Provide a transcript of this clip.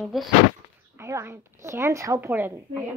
This I can't teleport it.